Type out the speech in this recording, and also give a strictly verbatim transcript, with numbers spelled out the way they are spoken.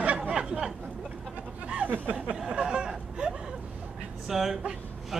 So.